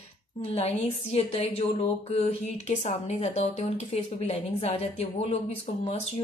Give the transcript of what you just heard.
Linings ये होता है जो लोग हीट के सामने ज़्यादा होते हैं उनके फेस पे भी लाइनिंग्स आ जाती है, वो लोग भी इसको मस्ट।